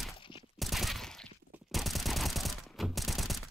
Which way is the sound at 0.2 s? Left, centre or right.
Centre.